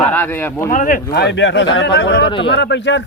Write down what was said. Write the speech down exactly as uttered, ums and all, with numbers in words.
મારા છે યાર, તમારા છે? હા, એ બેઠો છે. બોલતો નહીં. તમારા પૈસા.